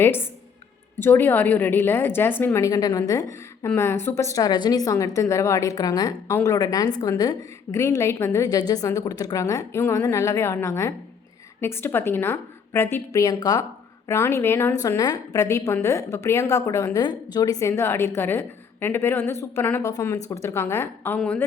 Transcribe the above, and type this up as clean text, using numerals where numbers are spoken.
ஜோடி are you ரெடியில் jasmine Manikandan வந்து நம்ம super star Rajini song எடுத்து இந்த தடவை ஆடிருக்கிறாங்க. அவங்களோட டான்ஸ்க்கு வந்து க்ரீன் லைட் வந்து ஜட்ஜஸ் வந்து கொடுத்துருக்குறாங்க. இவங்க வந்து நல்லாவே ஆடினாங்க. நெக்ஸ்ட்டு பார்த்தீங்கன்னா பிரதீப் பிரியங்கா. ராணி வேணான்னு சொன்ன பிரதீப் வந்து இப்போ பிரியங்கா கூட வந்து ஜோடி சேர்ந்து ஆடியிருக்காரு. ரெண்டு பேரும் வந்து சூப்பரான பர்ஃபார்மன்ஸ் கொடுத்துருக்காங்க. அவங்க வந்து.